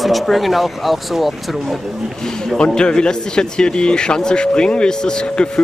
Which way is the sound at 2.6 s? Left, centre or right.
Centre.